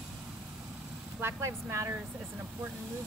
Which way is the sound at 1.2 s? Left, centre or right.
Right.